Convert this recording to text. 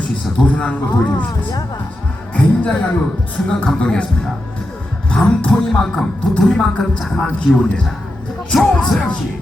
수 있어 도전하는 걸 보여주고 싶었어요. 굉장히 아주 순간 감동이었습니다. 밤토리만큼 도토리만큼 자그마한 귀여운 여자 조서영 씨.